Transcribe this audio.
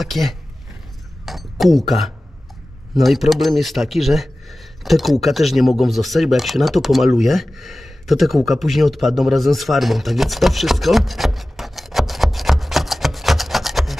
Takie kółka. No i problem jest taki, że te kółka też nie mogą zostać, bo jak się na to pomaluje, to te kółka później odpadną razem z farbą. Tak więc to wszystko.